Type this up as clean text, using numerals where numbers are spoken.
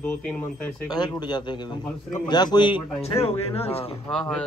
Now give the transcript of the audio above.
2-3 month ऐसे पैसे टूट जाते हैं कभी या कोई 6 हो गए ना। हाँ।